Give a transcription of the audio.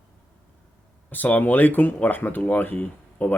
আসসালামু আলাইকুম ওয়া রাহমাতুল্লাহি।